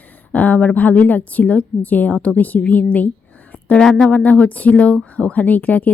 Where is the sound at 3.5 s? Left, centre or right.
Left.